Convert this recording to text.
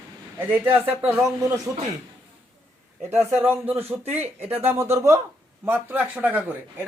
এই যে এটা আছে আপনার রংধনু সুতি, এটা আছে রংধনু সুতি, এটা দামও ধরবো মাত্র 100 টাকা করে। এটা।